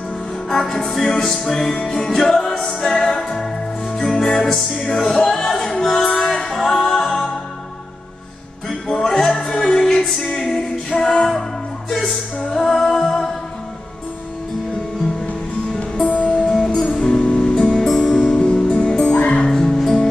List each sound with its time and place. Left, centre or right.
0.5 s music: centre
8.6 s music: centre
16.1 s music: left
16.4 s music: centre
19.1 s music: left
19.4 s music: centre